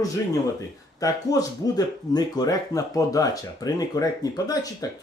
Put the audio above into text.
Пружинювати. Також буде некоректна подача. При некоректній подачі так.